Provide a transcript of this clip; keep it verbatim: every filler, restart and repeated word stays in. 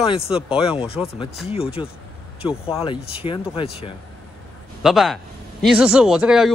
上一次保养，我说怎么机油就就花了一千多块钱？老板，意思是我这个要用。